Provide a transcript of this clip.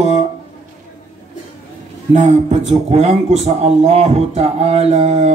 Na pedsukuran ku sa Allahu Ta'ala